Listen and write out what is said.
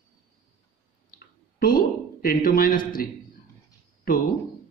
2 into minus 3, 2.